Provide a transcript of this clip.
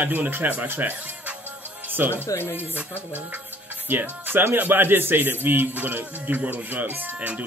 Doing the track by track. So I feel like maybe we were gonna talk about it. Yeah. So I mean, but I did say that we were gonna do World on Drugs and do.